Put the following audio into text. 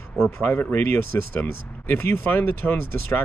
or private radio systems. If you find the tones distracting,